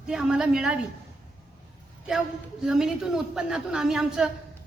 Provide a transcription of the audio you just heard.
ती आम्हाला मिळावी. त्या जमिनीतून उत्पन्नातून आम्ही आमचं.